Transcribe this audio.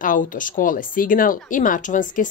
Autoškole Signal i Mačvanske.